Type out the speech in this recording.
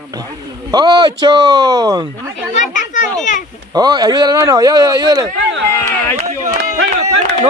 8. Oh, ayúdale, no, ayúdale, ayúdale.